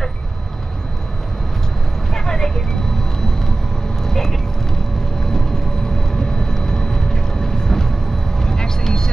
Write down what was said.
Actually, you should.